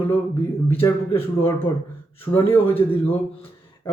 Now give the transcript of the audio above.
হলো, বিচার প্রক্রিয়া শুরু হওয়ার পর শুনানিও হয়েছে দীর্ঘ।